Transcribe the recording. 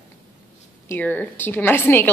You're keeping my snake